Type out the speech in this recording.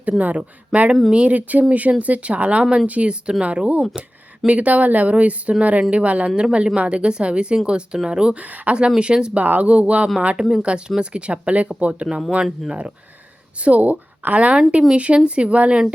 చెప్తున్నారు. మేడం మీరిచ్చే మిషన్స్ చాలా మంచి ఇస్తున్నారు. మిగతా వాళ్ళు ఎవరో ఇస్తున్నారండి. వాళ్ళందరూ మళ్ళీ మా దగ్గర సర్వీసింగ్కి వస్తున్నారు. అసలు ఆ మిషన్స్ బాగోవు. ఆ మాట మేము కస్టమర్స్కి చెప్పలేకపోతున్నాము అంటున్నారు. సో, అలాంటి మిషన్స్ ఇవ్వాలి అంటే.